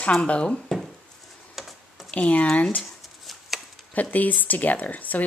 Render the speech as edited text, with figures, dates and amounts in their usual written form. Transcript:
Tombow and put these together. So we